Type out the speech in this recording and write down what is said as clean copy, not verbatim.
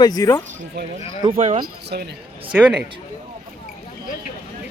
50 251 78.